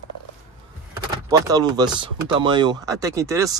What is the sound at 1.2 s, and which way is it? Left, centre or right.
Speech, centre.